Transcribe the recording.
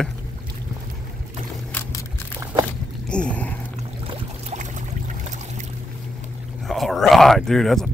All right, dude, that's a